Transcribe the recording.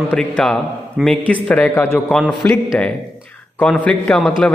पारंपरिकता में किस तरह का जो कॉन्फ्लिक्ट है, कॉन्फ्लिक्ट का मतलब।